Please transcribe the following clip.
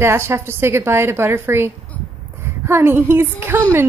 Dash have to say goodbye to Butterfree? Honey, he's coming.